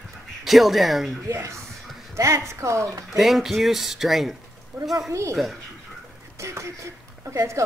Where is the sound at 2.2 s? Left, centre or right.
Right.